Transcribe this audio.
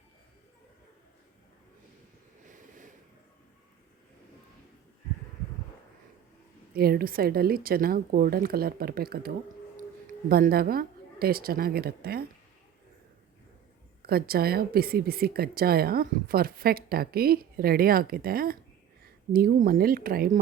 ಎರಡು ಸೈಡಲ್ಲಿ ಚೆನ್ನಾಗಿ ಗೋಲ್ಡನ್ ಕಲರ್ ಬರಬೇಕದು. ಬಂದಾಗ ಟೇಸ್ಟ್ ಚೆನ್ನಾಗಿರುತ್ತೆ. ಕಜ್ಜಾಯ, ಬಿಸಿ ಬಿಸಿ ಕಜ್ಜಾಯ ಪರ್ಫೆಕ್ಟಾಗಿ ರೆಡಿ ಆಗಿದೆ. ನೀವು ಮನೇಲಿ ಟ್ರೈ.